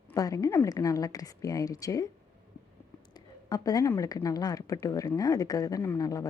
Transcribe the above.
பாருங்கள், நம்மளுக்கு நல்லா கிறிஸ்பி ஆயிடுச்சு. அப்போ தான் நம்மளுக்கு நல்லா அறுப்பட்டு வருங்க. அதுக்காக தான் நம்ம நல்லா.